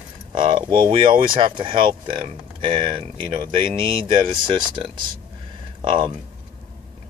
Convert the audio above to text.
Well, we always have to help them, and, you know, they need that assistance.